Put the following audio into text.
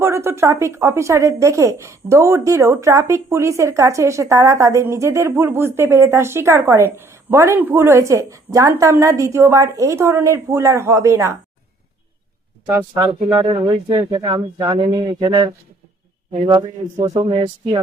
কর্তব্যরত ট্রাফিক অফিসারের দেখে দৌড় দিলেও ট্রাফিক পুলিশের কাছে এসে তারা তাদের নিজেদের ভুল বুঝতে পেরে তা স্বীকার করেন, বলেন ভুল হয়েছে, জানতাম না, দ্বিতীয়বার এই ধরনের ভুল আর হবে না। তার সার্কুলারে রয়েছে, সেটা আমি জানিনি। এখানে এইভাবে প্রথম এসছি।